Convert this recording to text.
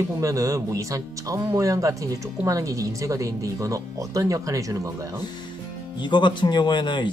보면은 뭐 이상 점 모양 같은 이제 조그마한 게 이제 인쇄가 되어 있는데 이거는 어떤 역할을 해주는 건가요? 이거 같은 경우에는.